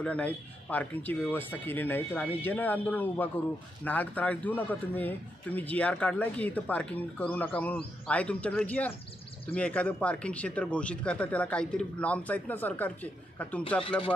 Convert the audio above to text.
नाहीत, पार्किंगची व्यवस्था केली नाही तर आम्ही जन आंदोलन उभा करू. नाहक त्रास देऊ नका तुम्ही. तुम्ही GR काढलाय की इथं पार्किंग करू नका म्हणून? आहे तुमच्याकडे GR? तुम्ही एखादं पार्किंग क्षेत्र घोषित करता, त्याला काहीतरी नॉर्म्स आहेत ना सरकारचे, का तुमचं आपलं?